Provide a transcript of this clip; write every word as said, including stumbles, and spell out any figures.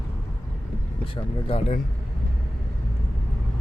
সামনে গার্ডেন।